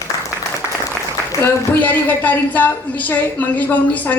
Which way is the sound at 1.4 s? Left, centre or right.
Left.